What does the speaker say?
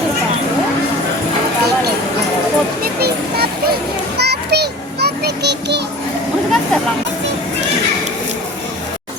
உனக்கு தான் தரலாம்.